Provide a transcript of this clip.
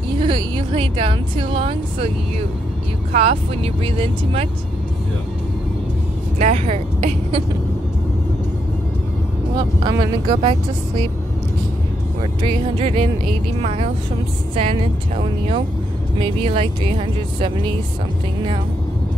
You lay down too long, so you cough when you breathe in too much? Yeah. That hurt. Well, I'm gonna go back to sleep. We're 380 miles from San Antonio. Maybe like 370 something now.